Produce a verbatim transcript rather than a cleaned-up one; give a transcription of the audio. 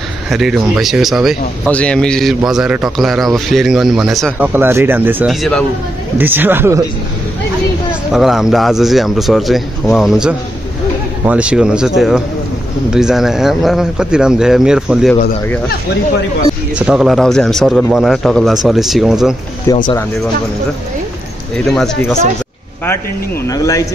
Ready हुनु भइसक्यो सबै। अझ यहाँ म्युजिक बजाएर टक्लाएर अब फ्लेयरिङ गर्ने भनेको छ। टक्ला रेडी हान्दैछ। डीजे बाबु। डीजे बाबु। टक्ला हाम्रो आज चाहिँ हाम्रो सर चाहिँ उहाँ हुनुहुन्छ, उहाँले सिकाउनुहुन्छ। त्यही हो दुईजना आमा कति राम्रो देख्यो, मेरो फोन लिएर गर्दा हो क्या। टक्ला अब चाहिँ हामी सर्कल बनाएर टक्ला सरले सिकाउँछन्, त्यो अनुसार हामीले गर्नुपर्ने हुन्छ। हेरौँ आज के कस्तो हुन्छ। बारटेन्डिङ हुनको लागि।